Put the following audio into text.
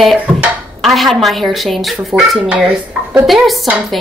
I had my hair changed for 14 years, but there's something.